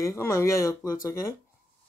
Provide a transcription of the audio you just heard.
Come and wear your clothes, okay?